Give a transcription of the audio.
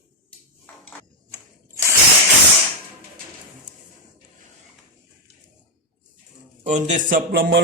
Önde saplamalı.